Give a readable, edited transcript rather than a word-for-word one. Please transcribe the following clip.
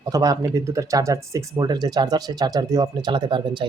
অথবা আপনি বিদ্যুতের চার্জার 6 ভোল্টের যে চার্জার, সেই চার্জার দিয়েও আপনি চালাতে পারবেন চাইলে।